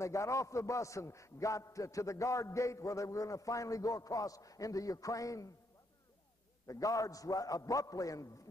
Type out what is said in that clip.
They got off the bus and got to the guard gate where they were going to finally go across into Ukraine. The guards abruptly and